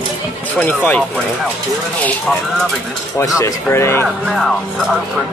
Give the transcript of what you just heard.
25 now. Watch this, pretty. Now to open.